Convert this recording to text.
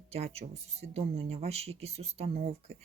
Чогось, усвідомлення, ваші якісь установки.